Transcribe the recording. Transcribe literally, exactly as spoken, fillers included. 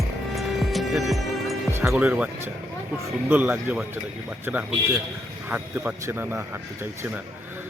ঠিক আছে, ছাগলের বাচ্চা, খুব সুন্দর লাগছে বাচ্চাটাকে। বাচ্চাটা বলছে হাঁটতে পারছে না, না হাঁটতে চাইছে না।